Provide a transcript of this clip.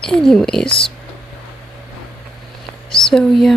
Anyways, so yeah.